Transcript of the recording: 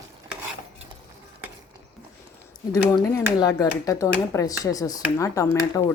ఇదిగోండి, నేను ఇలా గరిటెతోనే ప్రెస్ చేసేస్తున్నా. టమాటో.